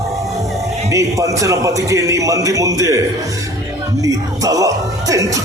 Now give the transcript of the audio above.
నీ పంచన బతికే నీ మంది ముందే నీ తల తెంచు.